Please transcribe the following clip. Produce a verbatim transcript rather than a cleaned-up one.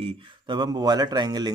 तो अब हम वो वाला ट्राइंगल लेंगे।